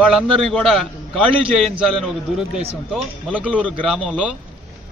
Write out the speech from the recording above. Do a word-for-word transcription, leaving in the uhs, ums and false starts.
వాళ్ళందరినీ కూడా ఖాళీ చేయించాలని ఒక దురుద్దేశంతో ములకలూరు గ్రామంలో.